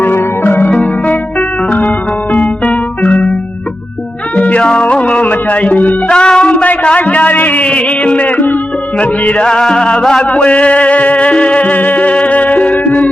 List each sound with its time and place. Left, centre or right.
0.0 s music: left
0.7 s music: left
4.4 s music: left
6.1 s a man's voice: centre
9.0 s music: left